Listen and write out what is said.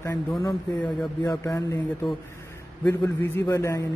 Time दोनों पे जब भी आप टाइम लेंगे तो बिल्कुल विजिबल है।